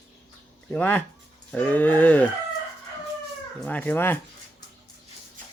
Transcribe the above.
ถือมา เออ ถือมา ถือมา